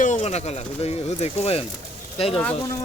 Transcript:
হবো না কলা, হুদে হুদে কোবাই না তাই।